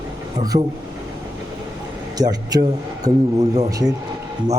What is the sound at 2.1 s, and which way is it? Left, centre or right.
Speech, centre.